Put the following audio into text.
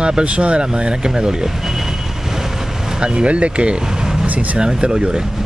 A la persona de la manera que me dolió. A nivel de que sinceramente lo lloré.